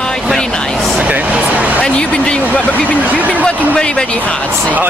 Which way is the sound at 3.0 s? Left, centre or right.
Right.